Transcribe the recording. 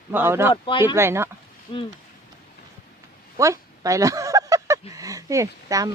บ่เอาเนาะ ปิดไว้เนาะ โอ้ย ไปแล้ว นี่ตาม